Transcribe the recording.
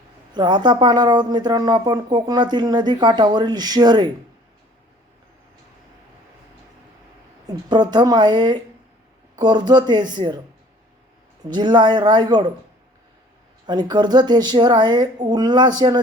तर आता पाहणार आहोत मित्रांनो आपण कोकणातील नदीकाठावरील शहरे. प्रथम आहे कर्जत हे शहर, जिल्हा आहे रायगड आणि कर्जत हे शहर आहे उल्हास या.